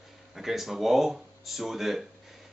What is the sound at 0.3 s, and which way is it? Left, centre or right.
A man's voice, centre.